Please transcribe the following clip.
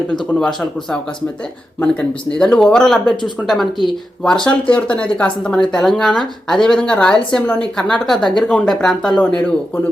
కొన్ని వర్షాలు కురిసే అవకాశం అయితే మనకు కనిపిస్తుంది. ఇదండి ఓవరాల్ అప్డేట్ చూసుకుంటే మనకి వర్షాల తీవ్రత అనేది కాసంత మనకి తెలంగాణ, అదేవిధంగా రాయలసీమలోని కర్ణాటక దగ్గరగా ఉండే ప్రాంతాల్లో నేడు కొన్ని